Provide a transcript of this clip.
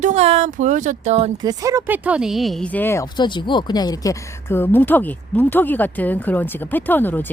그동안 보여줬던 그 세로 패턴이 이제 없어지고 그냥 이렇게 그 뭉터기 같은 그런 지금 패턴으로 지금.